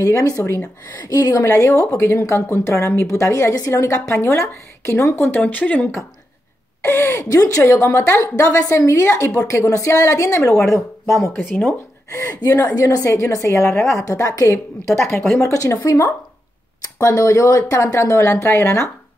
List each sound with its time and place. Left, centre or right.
0.0 s a woman's voice: left
5.4 s speech: left
6.8 s speech: left
7.2 s a woman's voice: left
7.6 s a woman's voice: left
12.4 s speech: left
12.8 s a woman's voice: left
17.0 s a woman's voice: left